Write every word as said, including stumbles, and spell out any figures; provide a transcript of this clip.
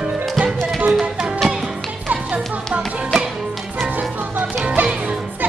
Da, da, da, da, da, dance, except just football team, dance, except just football team, dance.